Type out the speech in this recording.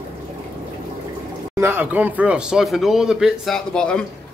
That I've gone through, I've siphoned all the bits out the bottom.